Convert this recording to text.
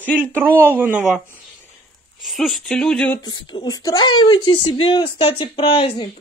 Фильтрованного. Слушайте, люди, вот устраивайте себе, кстати, праздник.